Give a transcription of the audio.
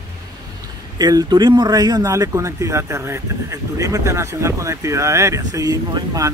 El turismo regional es conectividad terrestre, el turismo internacional conectividad aérea. Seguimos en manos.